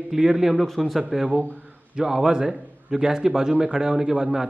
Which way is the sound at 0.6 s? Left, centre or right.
Centre.